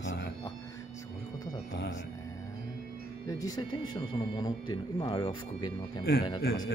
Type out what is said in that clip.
はい。あ、そういうことだったんですね。で、実際天守のそのものっていうのは、今あれは復元の展望台になってますけど。